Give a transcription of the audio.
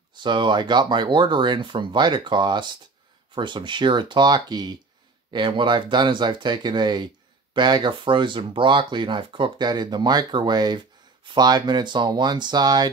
So I got my order in from Vitacost for some shirataki, and what I've done is I've taken a bag of frozen broccoli and I've cooked that in the microwave, 5 minutes on one side.